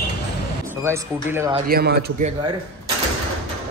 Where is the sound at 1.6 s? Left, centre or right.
Right.